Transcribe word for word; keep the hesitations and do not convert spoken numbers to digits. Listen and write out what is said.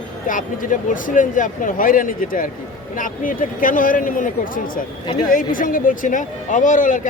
তো আপনি যেটা বলছিলেন যে আপনার হয়রানি যেটা আর কি, মানে আপনি এটাকে কেন হয়রানি মনে করছেন স্যার? আমি এই প্রসঙ্গে বলছি না, ওভারঅল আর কি।